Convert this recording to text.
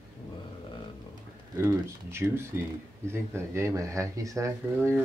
Whoa. Ooh, it's juicy. You think that game of hacky sack earlier